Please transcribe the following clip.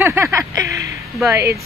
But it's